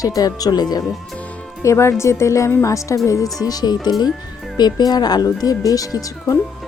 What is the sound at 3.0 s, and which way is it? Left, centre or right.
Speech, left.